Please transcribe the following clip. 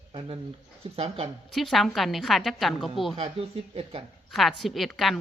อันนั้น13กัน 13กันนี่ขาดจักกันก็ปู่ ขาดอยู่11กัน ขาด11กัน